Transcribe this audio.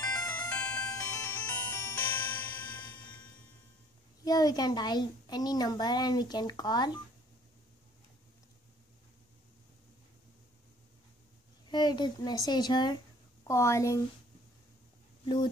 Here we can dial any number and we can call. Here it is message her, calling, Bluetooth.